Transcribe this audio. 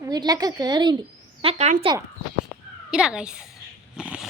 വീട്ടിലൊക്കെ കയറിയിട്ടുണ്ട്. ഞാൻ കാണിച്ചുതരാം. ഇതാ ഗൈസ്.